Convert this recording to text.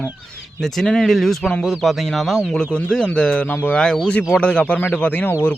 இந்த சின்ன needle use பண்ணும்போது பார்த்தீங்கன்னா தான் உங்களுக்கு வந்து அந்த நம்ம ஊசி போட்டதுக்கு அப்புறமேட்டு பார்த்தீங்கன்னா ஒவ்வொரு